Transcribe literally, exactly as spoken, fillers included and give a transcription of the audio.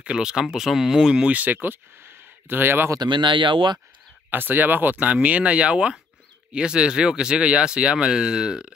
Que los campos son muy, muy secos. Entonces allá abajo también hay agua. Hasta allá abajo también hay agua. Y ese río que sigue ya se llama el,